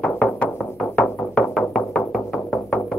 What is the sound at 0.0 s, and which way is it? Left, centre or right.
Music, centre.